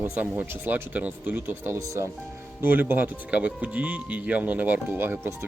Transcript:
Самого числа, 14 лютого, сталося доволі багато цікавих подій, і явно не варто уваги просто.